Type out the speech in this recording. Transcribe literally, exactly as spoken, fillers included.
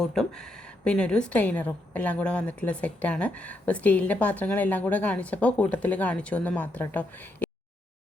പിന്നെ ഒരു സ്ട്രെയിനറും എല്ലാം കൂടെ വന്നിട്ടുള്ള സെറ്റാണ്. അപ്പോൾ സ്റ്റീലിന്റെ പാത്രങ്ങളെല്ലാം കൂടെ കാണിച്ചപ്പോൾ കൂട്ടത്തിൽ കാണിച്ചു എന്ന് മാത്രം കേട്ടോ.